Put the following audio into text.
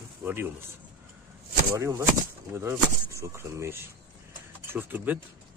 وريهم بس، وريهم بس، وبيضربوا بس. شكرا ماشي. شفتوا البيض؟